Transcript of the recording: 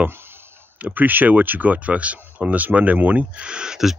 Appreciate what you got, folks, on this Monday morning. This